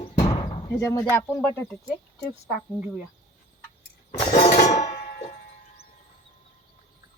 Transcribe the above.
ह्याच्यामध्ये आपण बटाट्याचे चिप्स टाकून घेऊया.